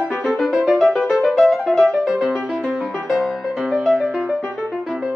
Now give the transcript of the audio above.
(no speech)